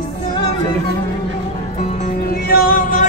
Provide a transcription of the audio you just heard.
Rüyalar.